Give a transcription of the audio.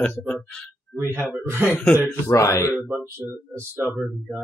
But we have it ranked there just right. For a bunch of stubborn guys.